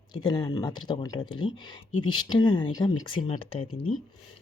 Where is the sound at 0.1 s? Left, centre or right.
Centre.